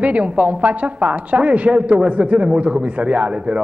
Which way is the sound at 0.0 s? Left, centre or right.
Right.